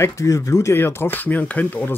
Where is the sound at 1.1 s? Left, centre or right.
Left.